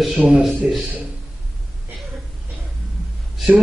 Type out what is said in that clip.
Persona stessa. Se